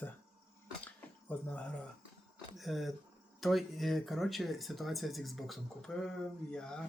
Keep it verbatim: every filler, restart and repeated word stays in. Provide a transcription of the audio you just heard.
Одна гра. Е, той, е, коротше, ситуація з Xbox. Купив я.